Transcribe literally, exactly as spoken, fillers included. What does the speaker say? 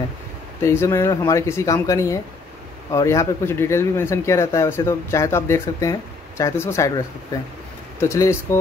तो user manual हमारे किसी काम का नहीं है। और यहाँ पे कुछ डिटेल भी मेंशन किया रहता है, वैसे तो चाहे तो आप देख सकते हैं, चाहे तो इसको साइड में रख सकते हैं। तो चलिए इसको।